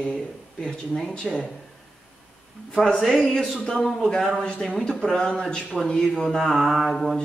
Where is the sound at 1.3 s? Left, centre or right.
Centre.